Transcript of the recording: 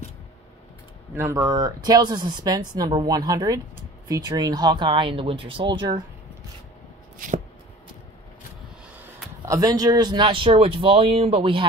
Tales of Suspense number 100, featuring Hawkeye and the Winter Soldier. Avengers, not sure which volume, but we